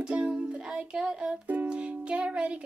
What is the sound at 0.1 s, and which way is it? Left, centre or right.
Music, centre.